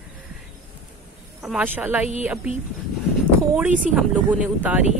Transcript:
और माशाल्लाह ये अभी थोड़ी सी हम लोगों ने उतारी।